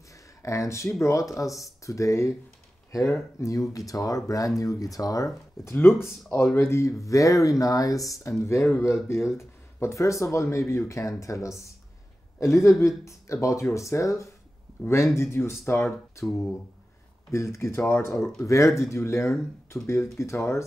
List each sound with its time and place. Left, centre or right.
0.1 s a sound: left
1.0 s speech: left
3.3 s speech: left
5.7 s speech: left
17.3 s speech: left